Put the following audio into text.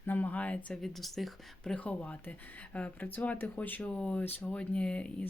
Намагається від усіх приховати. Працювати хочу сьогодні.